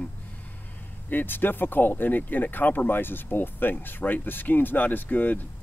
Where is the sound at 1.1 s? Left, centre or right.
Left.